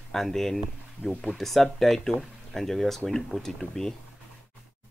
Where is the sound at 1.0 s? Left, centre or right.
Right.